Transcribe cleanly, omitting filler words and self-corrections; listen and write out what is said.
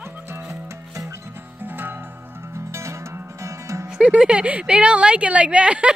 They don't like it like that.